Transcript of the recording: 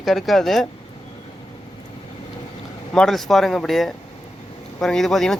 கருக்காது. Models பாருங்கள், அப்படியே பாருங்கள். இது பார்த்தீங்கன்னா.